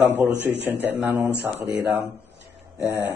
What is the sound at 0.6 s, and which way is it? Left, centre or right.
Speech, right.